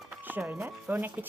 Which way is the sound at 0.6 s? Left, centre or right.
Right.